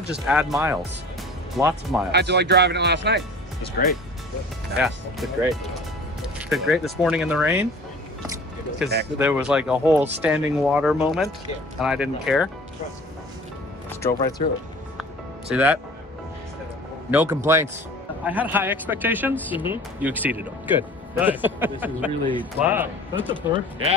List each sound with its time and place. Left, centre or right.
0.1 s speech: centre
2.1 s speech: right
3.8 s speech: left
4.7 s speech: centre
9.2 s speech: centre
13.8 s music: centre
15.5 s speech: centre
17.1 s speech: centre